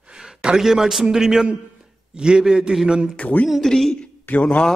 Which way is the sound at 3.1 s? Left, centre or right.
Left.